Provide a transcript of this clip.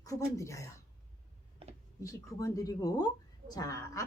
29번 드려요. 29번 드리고, 자,